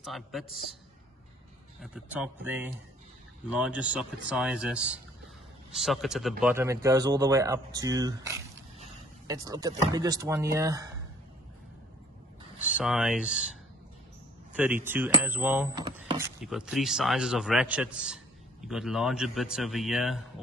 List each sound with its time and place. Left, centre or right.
0.0 s a man's voice: centre
1.8 s a man's voice: centre
12.7 s a man's voice: centre
14.6 s a man's voice: centre